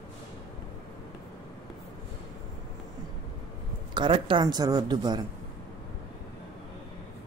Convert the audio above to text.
கரெக்டாக ஆன்சர் வருது பாருங்க.